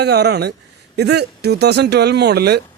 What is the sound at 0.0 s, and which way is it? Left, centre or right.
Speech, right.